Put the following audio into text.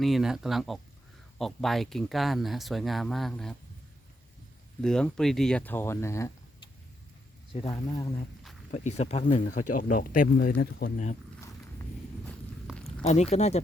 นี่นะกำลังออกใบกิ่งก้านนะฮะสวยงามมากนะครับ เหลืองปรีดียธรนะฮะ เสียดายมากนะครับเพราะอีกสักพักหนึ่งเขาจะออกดอกเต็มเลยนะทุกคนนะครับ อันนี้ก็น่าจะ